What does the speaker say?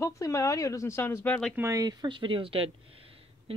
Hopefully my audio doesn't sound as bad like my first videos did.